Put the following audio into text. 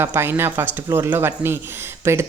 పైన ఫస్ట్ ఫ్లోర్లో వాటిని పెడుతూ.